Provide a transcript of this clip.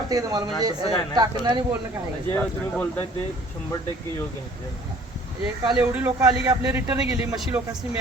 वाटतंय का तुम्हाला म्हणजे तसं काय नाही. टाकणं आणि बोलणं काय आहे? जे तुम्ही बोलताय ते 100% योग्य आहे. एक काल एवढी लोक आली की आपले रिटर्न गेली म्हशी लोकांनी.